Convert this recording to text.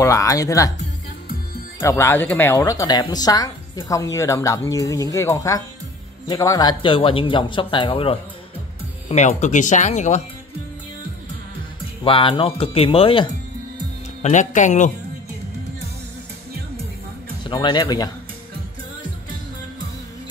Lạ như thế này, độc lạ cho cái mèo rất là đẹp, nó sáng chứ không như đậm đậm như những cái con khác. Nếu các bác đã chơi qua những dòng shop này các bác rồi, cái mèo cực kỳ sáng nha các bác, và nó cực kỳ mới nha, nó nét căng luôn. Sao nó lấy nét được nhỉ?